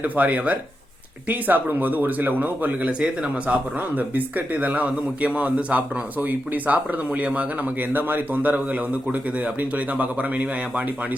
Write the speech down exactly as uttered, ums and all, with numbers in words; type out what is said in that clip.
For ever tea சாப்பிடும்போது ஒரு சில உணவுப் பொருட்களை சேர்த்து நம்ம சாப்பிட்றோம். இந்த பிஸ்கட் இதெல்லாம் வந்து முக்கியமாக வந்து சாப்பிட்றோம். ஸோ இப்படி சாப்பிட்றது மூலியமாக நமக்கு எந்த மாதிரி தொந்தரவுகளை வந்து கொடுக்குது அப்படின்னு சொல்லி தான் பார்க்க போகிறோம். எனிவே, என் பாண்டி பாண்டி.